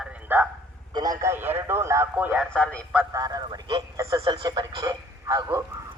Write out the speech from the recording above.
ರಿಂದ ದಿನಾಂಕ 2-4-2026ರವರೆಗೆ SSLC ಪರೀಕ್ಷೆ ಹಾಗೂ.